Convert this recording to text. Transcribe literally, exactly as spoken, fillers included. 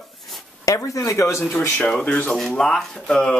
Everything that goes into a show, there's a lot of